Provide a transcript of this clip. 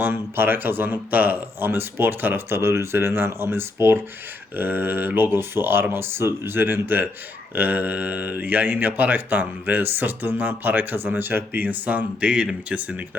Para kazanıp da Amedspor taraftarları üzerinden Amedspor logosu, arması üzerinde yayın yaparaktan ve sırtından para kazanacak bir insan değilim kesinlikle.